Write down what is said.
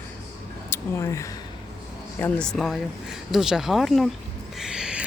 Ой, я не знаю. Дуже гарно.